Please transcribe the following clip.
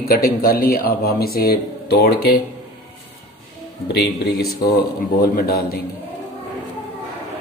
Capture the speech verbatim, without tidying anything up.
Cutting कर ली। अब हम इसे तोड़ के बारीक बारीक इसको बोल में डाल देंगे।